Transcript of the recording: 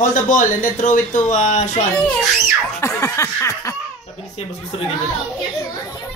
Hold the ball and then throw it to Sean. Sabi ni Siya, mas gusto rin niya.